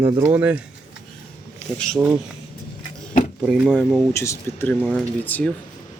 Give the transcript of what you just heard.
На дрони. Так що приймаємо участь, підтримуємо бійців.